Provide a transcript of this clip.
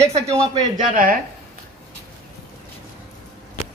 देख सकते हो वहाँ पे जा रहा है।